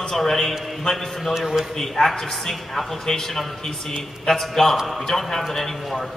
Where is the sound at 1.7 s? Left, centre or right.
Centre.